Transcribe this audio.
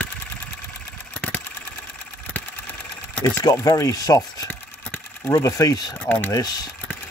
It's got very soft rubber feet on this.